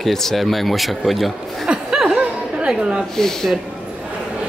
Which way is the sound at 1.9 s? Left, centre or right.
Centre.